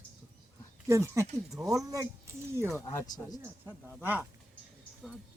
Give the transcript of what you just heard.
কেন ধরলে কি হয়? আচ্ছা। আচ্ছা দাদা, একটু।